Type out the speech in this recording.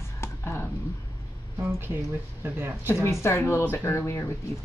Okay, with the batch. Because we started a little bit earlier with these.